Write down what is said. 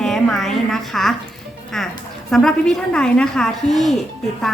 ไหมนะคะ สำหรับพี่ๆท่านใดนะคะที่ติดตาม